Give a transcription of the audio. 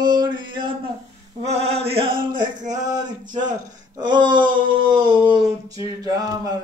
Orijana, Varijale Karića, o, čidžama.